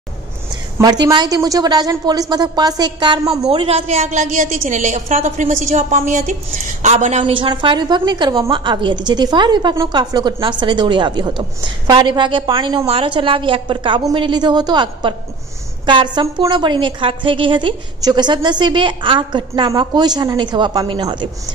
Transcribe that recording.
મળતી માહિતી મુજબ અડાજણ પોલીસ મથક પાસે એક કારમાં મોડી રાત્રે આગ લાગી હતી, જેને લઈ અફરાતફરી મચી જવા પામી હતી. આ બનાવની જાણ ફાયર વિભાગને કરવામાં આવી હતી, જેથી ફાયર વિભાગનો કાફલો ઘટના સ્થળે દોડી આવ્યો હતો. ફાયર વિભાગે પાણીનો મારો ચલાવી આગ પર કાબુ મેળવી લીધો હતો. આગ પર કાર સંપૂર્ણ બળીને ખાખ થઈ ગઈ હતી. જોકે સદનસીબે આ ઘટનામાં કોઈ જાનહાની થવા પામી ન હતી.